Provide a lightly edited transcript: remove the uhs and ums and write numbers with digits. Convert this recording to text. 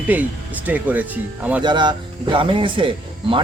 Stay করেছি। আমার যারা গ্রামে এসে।